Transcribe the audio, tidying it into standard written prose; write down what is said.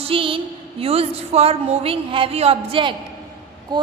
Machine used for moving heavy object.